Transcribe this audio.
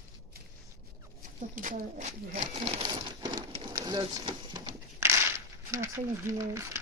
لا.